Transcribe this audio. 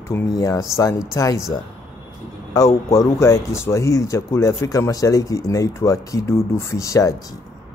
Tumia sanitizer au kwa lugha ya Kiswahili cha kule Afrika Mashariki inaitwa kidudufishaji.